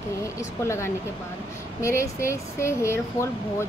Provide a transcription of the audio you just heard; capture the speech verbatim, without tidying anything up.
हैं। इसको लगाने के बाद मेरे इससे इससे हेयर फॉल बहुत।